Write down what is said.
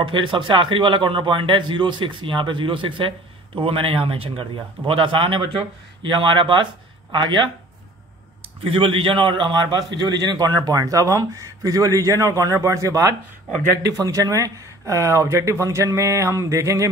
और फिर सबसे आखिरी वाला कॉर्नर पॉइंट है 0 6, यहाँ पे 0 6 है, तो वो मैंने यहाँ मेंशन कर दिया। तो बहुत आसान है बच्चों, ये हमारे पास आ गया फिजिबल रीजन और हमारे पास फिजिबल रीजन के कॉर्नर पॉइंट्स। अब हम फिजिबल रीजन और कॉर्नर पॉइंट्स के बाद ऑब्जेक्टिव फंक्शन में हम देखेंगे।